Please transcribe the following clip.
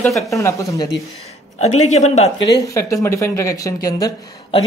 Factor मैंने आपको समझा दिए। अगले की अपन बात करें factors modifying drug action के अंदर।